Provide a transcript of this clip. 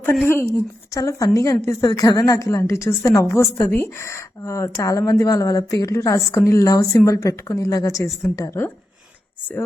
చాలా ఫన్నీగా అనిపిస్తుంది కదా నాకు ఇలాంటివి చూస్తే నవ్వు వస్తుంది. చాలామంది వాళ్ళ వాళ్ళ పేర్లు రాసుకొని లవ్ సింబల్ పెట్టుకొని ఇలాగా చేస్తుంటారు. సో.